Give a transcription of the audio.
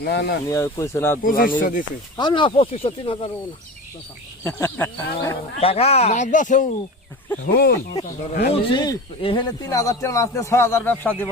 না না। নিয়ে কইছে না। 2500 দিছে। আর না, 2500, 3000 না। কাকা। মাছ বেচে। হুন, এখানে 3000 টাকার মাছ নিয়ে 6000 ব্যবসা দিব।